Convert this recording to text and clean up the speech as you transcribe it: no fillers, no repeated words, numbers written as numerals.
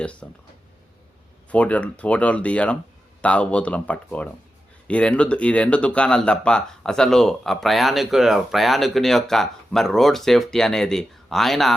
చేస్తుండ్రు. ఫోటోలు తీయడం, తాగుబోతులను పట్టుకోవడం, ఈ రెండు దుకాణాలు తప్ప అసలు ఆ ప్రయాణికుని యొక్క మరి రోడ్ సేఫ్టీ అనేది ఆయన.